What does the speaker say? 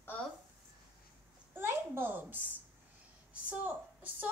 Of light bulbs. So.